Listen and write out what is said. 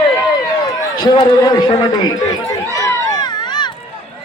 చివరి నిమిషం అండి.